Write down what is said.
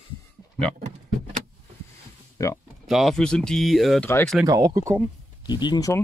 Ja. Ja. Dafür sind die Dreieckslenker auch gekommen. Die liegen schon.